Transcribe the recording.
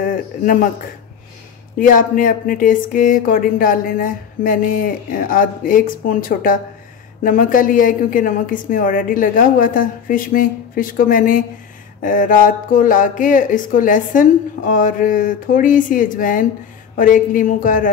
नमक, ये आपने अपने टेस्ट के अकॉर्डिंग डाल लेना है। मैंने एक स्पून छोटा नमक का लिया है क्योंकि नमक इसमें ऑलरेडी लगा हुआ था फ़िश में। फ़िश को मैंने रात को ला के इसको लहसुन और थोड़ी सी अजवाइन और एक नींबू का।